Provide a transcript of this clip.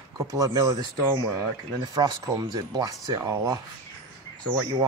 A couple of mil of the stonework, and then the frost comes, it blasts it all off. So what you